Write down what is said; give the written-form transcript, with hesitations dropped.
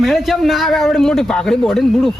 મેળ ચમ ના આવે? આવડે મોટી પાકડી બોડીને બુડું.